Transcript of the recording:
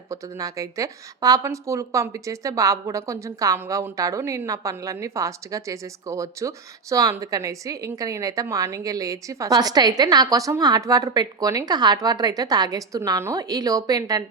సరిపోతుంది నాకైతే. పాపను స్కూల్కి పంపించేస్తే బాబు కూడా కొంచెం కామ్గా ఉంటాడు. నేను నా పనులన్నీ ఫాస్ట్గా చేసేసుకోవచ్చు. సో, అందుకనేసి ఇంకా నేనైతే మార్నింగే లేచి ఫస్ట్ అయితే నా కోసం హాట్ వాటర్ పెట్టుకొని ఇంకా హాట్ వాటర్ అయితే తాగేస్తున్నాను. ఈ లోపు ఏంటంటే.